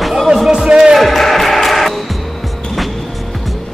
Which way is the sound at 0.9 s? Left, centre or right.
Centre.